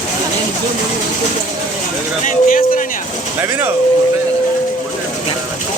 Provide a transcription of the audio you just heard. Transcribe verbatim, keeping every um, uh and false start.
Naveen.